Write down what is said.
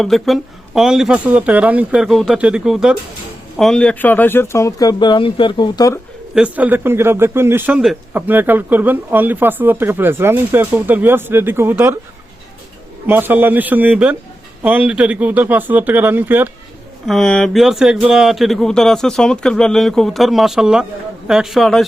দেখবেন, অনলি 5000 টাকা। Running pair কবুতর, টেডি কবুতর, অনলি 128-এর চমৎকার রানিং পেয়ার কবুতর। স্টাইল দেখবেন, গেটআপ দেখবেন, নিঃসন্দেহে আপনারা কালেক্ট করবেন। অনলি 5000 টাকা price. Running pair কবুতর বিয়ার্স, রেডি কবুতর, মাশাল্লাহ, নিঃসন্দেহে নেবেন। অনলি টেডি কবুতর 5000 টাকা রানিং পেয়ার। বিয়ার্সে এক জোড়া টেডি কবুতর আছে, চমৎকার ব্লাড লাইনের কবুতর, মাশাল্লাহ, 128।